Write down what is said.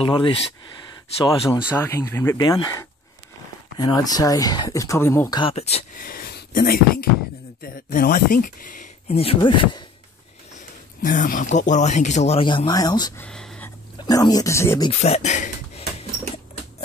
A lot of this sisal and sarking's been ripped down, and I'd say there's probably more carpets than they think, than I think, in this roof. I've got what I think is a lot of young males, but I'm yet to see a big fat.